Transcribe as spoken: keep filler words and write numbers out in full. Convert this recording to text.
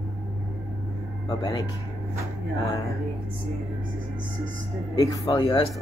Waar ben ik? Ja, Uh, ik val juist.